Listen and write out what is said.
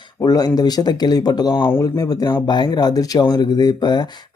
உள்ள இந்த விஷயத்தை கேள்விப்பட்டதும் அவங்களுக்குமே பார்த்தீங்கன்னா பயங்கர அதிர்ச்சியாகவும் இருக்குது. இப்போ.